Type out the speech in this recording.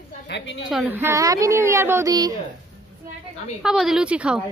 চলো, হ্যাঁ, happy new year বৌদি। হ্যাঁ বৌদি, লুচি খাও।